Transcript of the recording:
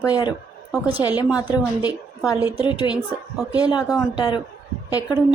పోయారు. ఒక చెల్లి మాత్రం ఉంది. వాళ్ళిద్దరూ ట్విన్స్, ఒకేలాగా ఉంటారు. ఎక్కడున్నారు?